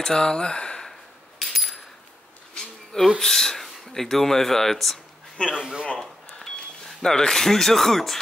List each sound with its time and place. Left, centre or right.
0.0 s speech: centre
1.4 s coin: centre
2.5 s a sound: centre
3.2 s speech: centre
5.5 s speech: centre
5.9 s speech: centre